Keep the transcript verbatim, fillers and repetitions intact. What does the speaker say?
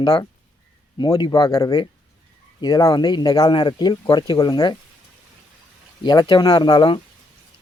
இருந்தால் மோதி பார்க்கறது, இதெல்லாம் வந்து இந்த கால நேரத்தில் குறைச்சி கொள்ளுங்கள். இளைச்சவனாக இருந்தாலும்.